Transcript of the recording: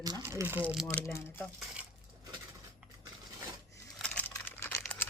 ഒരു ബോ മോഡലാണ് കേട്ടോ.